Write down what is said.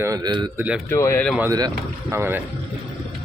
Left പോയാലും മധുര. അങ്ങനെ.